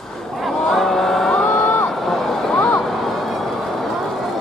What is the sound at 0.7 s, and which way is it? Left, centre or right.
Vehicle, centre.